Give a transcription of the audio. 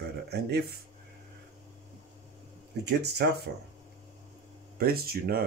Better. And if it gets tougher, best you know.